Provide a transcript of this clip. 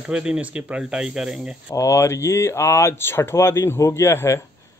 छठवें दिन इसकी पलटाई करेंगे। और ये आज छठवां दिन हो गया है।